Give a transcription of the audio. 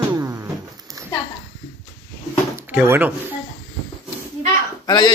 Tata. Qué bueno. Ahora ya.